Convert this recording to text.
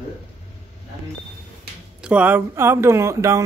तो आप डाउनलोड।